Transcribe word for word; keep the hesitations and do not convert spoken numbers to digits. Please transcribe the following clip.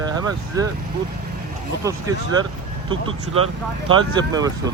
Hemen size bu motosikletçiler, tuktukçular taciz yapmaya başlıyorlar.